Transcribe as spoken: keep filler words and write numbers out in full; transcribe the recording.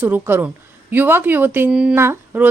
सुरू करून युवक युवतींना रोज.